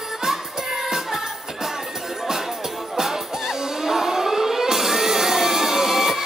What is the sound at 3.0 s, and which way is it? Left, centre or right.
Music, centre.